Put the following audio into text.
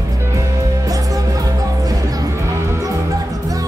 That's not my thing. I'm going back to